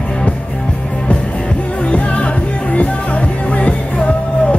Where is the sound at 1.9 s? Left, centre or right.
Left.